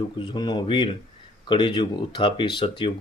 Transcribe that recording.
જૂનો વીર, કળિયુગ ઉત્થાપી સતયુગ.